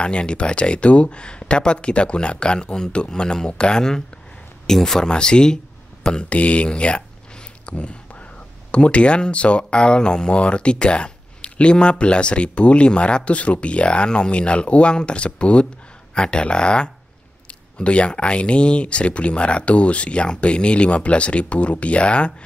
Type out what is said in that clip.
Yang dibaca itu dapat kita gunakan untuk menemukan informasi penting ya. Kemudian soal nomor 3. Rp15.500 nominal uang tersebut adalah, untuk yang A ini 1.500, yang B ini Rp15.000.